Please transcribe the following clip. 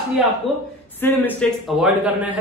इसलिए आपको silly mistakes avoid करना है।